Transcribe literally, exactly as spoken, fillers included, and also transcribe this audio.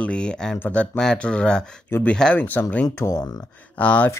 And for that matter, uh, you'll be having some ringtone. Uh, if